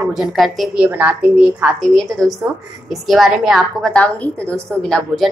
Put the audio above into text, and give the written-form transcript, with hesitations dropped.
भोजन करते हुए, बनाते हुए, खाते हुए। तो दोस्तों इसके बारे में आपको बताऊंगी। तो दोस्तों बिना भोजन।